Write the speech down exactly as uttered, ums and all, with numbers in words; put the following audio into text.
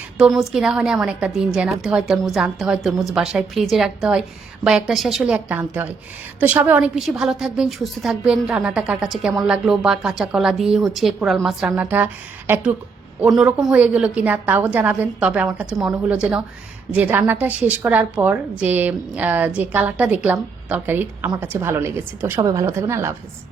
তরমুজ কিনা হয় না এমন একটা দিন যেন আনতে হয়, তরমুজ আনতে হয়, তরমুজ বাসায় ফ্রিজে রাখতে হয়, বা একটা শেষ হলে একটা আনতে হয়। তো সবাই অনেক বেশি ভালো থাকবেন, সুস্থ থাকবেন। রান্নাটা কার কাছে কেমন লাগলো বা কাঁচা কলা দিয়ে হচ্ছে কোরাল মাছ রান্নাটা একটু অন্যরকম হয়ে গেল কিনা তাও জানাবেন। তবে আমার কাছে মনে হলো যেন যে রান্নাটা শেষ করার পর যে যে কালারটা দেখলাম তরকারির, আমার কাছে ভালো লেগেছে। তো সবাই ভালো থাকবেন, আল্লাহ হাফেজ।